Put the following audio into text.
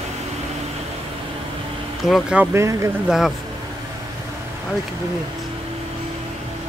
Um local bem agradável. Olha que bonito.